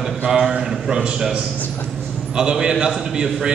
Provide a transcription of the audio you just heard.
Of the car and approached us. Although we had nothing to be afraid